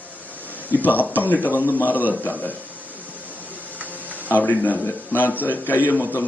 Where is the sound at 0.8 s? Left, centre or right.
Left.